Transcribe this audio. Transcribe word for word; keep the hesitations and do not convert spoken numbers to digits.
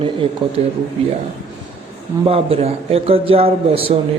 એકોતેર રૂપિયા. બાબરા એક હજાર બસો ને.